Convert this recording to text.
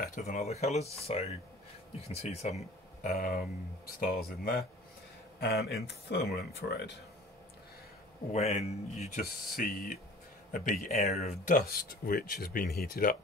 Better than other colours, so you can see some stars in there. And in thermal infrared, when you just see a big area of dust which has been heated up.